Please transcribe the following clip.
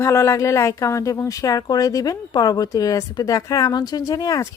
ভালো লাগলে like, comment এবং শেয়ার করে দিবেন। পরবর্তী রেসিপি দেখার আমন্ত্রণ জানিয়ে আজকে।